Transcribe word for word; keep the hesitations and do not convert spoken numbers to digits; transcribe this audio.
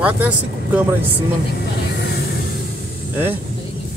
Até cinco câmeras em cima. É?